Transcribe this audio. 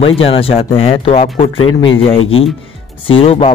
मुंबई जाना चाहते हैं तो आपको ट्रेन मिल जाएगी 052।